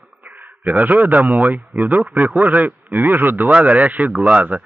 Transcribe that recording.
Прихожу я домой, и вдруг в прихожей вижу два горящих глаза.